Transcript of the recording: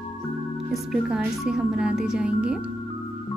इस प्रकार से हम बनाते जाएंगे।